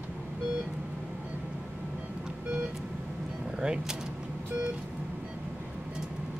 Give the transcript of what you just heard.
All right.